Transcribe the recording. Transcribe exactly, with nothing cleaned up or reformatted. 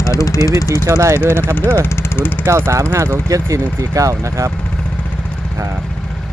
เอ่อลุงตีวิถีชาวไร่ด้วยนะครับเด้อศูนย์ เก้า สาม ห้า สอง เจ็ด สี่ หนึ่ง สี่ เก้า นะครับ ครับ